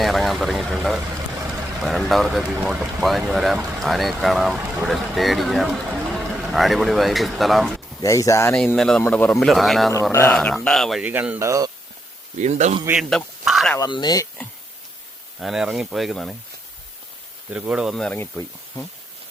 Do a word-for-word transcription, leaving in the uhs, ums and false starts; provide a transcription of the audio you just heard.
ഇറങ്ങാൻ തുടങ്ങിയിട്ടുണ്ട്. വരണ്ടവർക്കൊക്കെ ഇങ്ങോട്ട് പാഞ്ഞു വരാം, ആനയെ കാണാം, ഇവിടെ സ്റ്റേ അടിക്കാം. അടിപൊളി വൈബ് സ്ഥലം. ഗൈസ്, ആന ഇന്നലെ നമ്മുടെ പറമ്പിൽ ആന എന്ന് പറഞ്ഞാൽ ആന. കണ്ട വഴി കണ്ടോ? വീണ്ടും വീണ്ടും ആന വന്നേ. ആന ഇറങ്ങിപ്പോയേക്കുന്നതാണ്. ഇതിൽ കൂടെ വന്ന് ഇറങ്ങിപ്പോയി. ഉം.